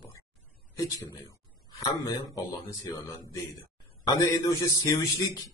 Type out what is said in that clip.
Bor. Hech kimda yo'q. Hamma ham Allohni sevaman deydi. Ana endi o'sha sevishlik.